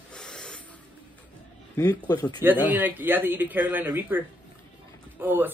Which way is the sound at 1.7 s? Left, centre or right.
Centre.